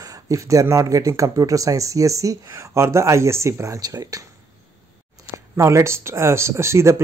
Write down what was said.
if they are not getting computer science CSE or the ISC branch, right? Now let's see the